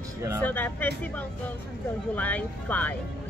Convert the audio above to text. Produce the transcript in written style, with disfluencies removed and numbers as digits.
You know. So that festival goes until July 5.